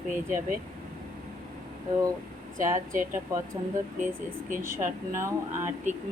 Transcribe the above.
পেয়ে যাবে। তো যার যেটা পছন্দ, please screenshot now R tick.